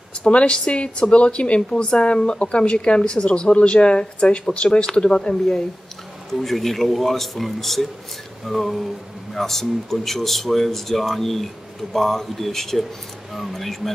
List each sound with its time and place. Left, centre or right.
0.2 s speech: left
6.3 s speech: centre